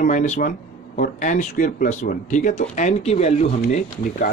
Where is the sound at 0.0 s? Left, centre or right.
Left.